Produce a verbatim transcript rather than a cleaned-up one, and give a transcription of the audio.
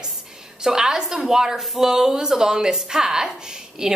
So as the water flows along this path, you know,